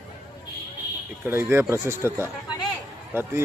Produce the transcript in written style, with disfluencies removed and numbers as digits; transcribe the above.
ఇక్కడ ఇదే ప్రతిష్టత. ప్రతి